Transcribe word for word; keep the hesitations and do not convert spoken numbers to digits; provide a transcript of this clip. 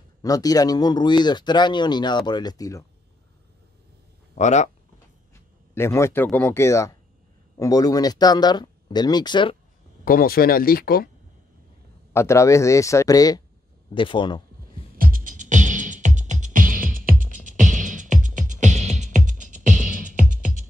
No tira ningún ruido extraño ni nada por el estilo. Ahora les muestro cómo queda un volumen estándar del mixer, cómo suena el disco a través de esa pre de fono.